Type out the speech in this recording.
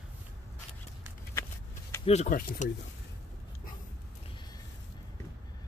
Here's a question for you, though.